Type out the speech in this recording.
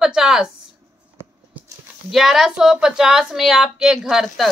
1150 में आपके घर तक।